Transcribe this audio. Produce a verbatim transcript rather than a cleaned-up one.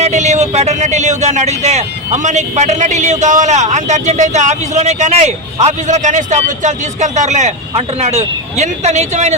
Leave, paternity leave కానీ అడిగితే, అమ్మ నీకు పెటర్నిటీ లీవ్ కావాలా, అంత అర్జెంట్ అయితే ఆఫీసులోనే కనాయి, ఆఫీసులో కనేస్తే అప్పుడు వచ్చారు తీసుకెళ్తారులే అంటున్నాడు. ఇంత నీచమైన.